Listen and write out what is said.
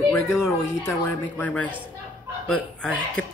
Regular ollita where I make my rice. But I kept